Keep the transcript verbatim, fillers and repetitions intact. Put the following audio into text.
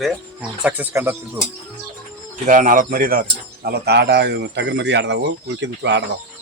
Success ಕಂಡತ್ತಿದ್ದು. ಇದ್ರ ನಲ್ವತ್ತು ಮರಿ ಇದಾವ್ರಿ. ನಲ್ವತ್ತು ಆಡ, ಟಗರ್ ಮರಿ ಆಡ್ದಾವು, ಉಳ್ಕಿದ್ದು ಆಡ್ದಾವು.